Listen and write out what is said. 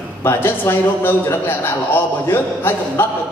បាទអញ្ចឹងស្វែងរកនៅចរិតលក្ខណៈល្អរបស់យើងហើយកំណត់នៅ។